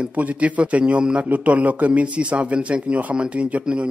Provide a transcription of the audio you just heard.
Positif ca ñoom nag lu tollook 1625 ñoo xamante ni jot nañoo.